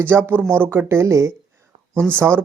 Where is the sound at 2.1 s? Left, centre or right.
Right.